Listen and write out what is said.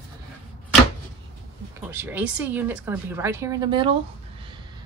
Of course, your AC unit's going to be right here in the middle.